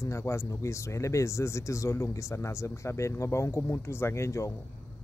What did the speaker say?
Zingakwazi nokuyizwela, ebeze zithi zizolungisa nazo emhlabeni, ngoba wonke umuntu uza ngenjongo.